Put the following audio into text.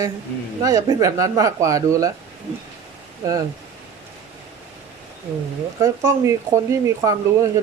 น่าจะเป็นแบบนั้นมากกว่าดูแล้ว เออ ก็ต้องมีคนที่มีความรู้จะ